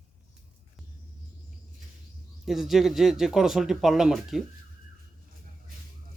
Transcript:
এই যে যে যে করসলটি পারলাম আর কি।